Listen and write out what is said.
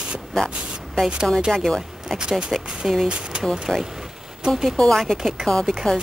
That's based on a Jaguar XJ6 Series 2 or 3. Some people like a kit car because